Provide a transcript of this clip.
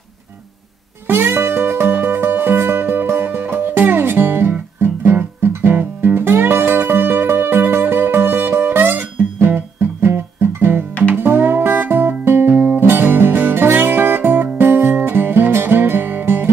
(no speech)